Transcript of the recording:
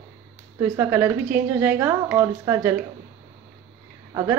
तो इसका कलर भी चेंज हो जाएगा और इसका जल, अगर।